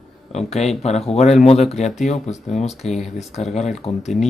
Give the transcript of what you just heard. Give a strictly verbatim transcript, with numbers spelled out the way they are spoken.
Ok, para jugar el modo creativo pues tenemos que descargar el contenido.